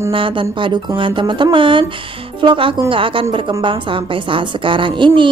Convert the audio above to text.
Karena tanpa dukungan teman-teman, vlog aku nggak akan berkembang sampai saat sekarang ini.